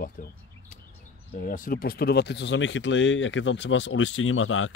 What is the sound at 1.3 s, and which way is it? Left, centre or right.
Speech, left.